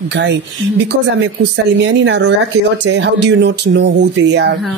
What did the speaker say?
Guy, because amekusalimiani na roho yake yote, how do you not know who they are?